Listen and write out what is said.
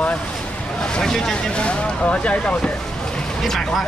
哦，这一道的。 100块。